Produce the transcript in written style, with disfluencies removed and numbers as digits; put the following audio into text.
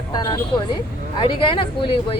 అనుకొని అడిగైనా కూలికి పోయి.